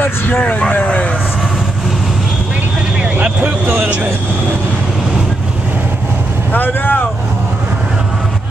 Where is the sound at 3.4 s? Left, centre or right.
Right.